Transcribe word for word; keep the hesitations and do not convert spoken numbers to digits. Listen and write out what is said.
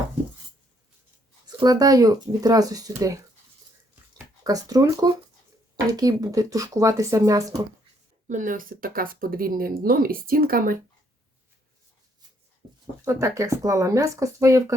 Складаю відразу сюди каструльку, в якій буде тушкуватися м'яско. У мене ось така з подвійним дном і стінками. Отак я склала м'яско своє в